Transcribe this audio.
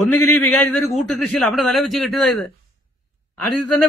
ഒന്നുകിൽ ഈ വികാരി ഇതൊരു കൂട്ടുകൃഷിയിൽ അവന്റെ തല വെച്ച് കെട്ടിയതായത്. അതിൽ തന്നെ.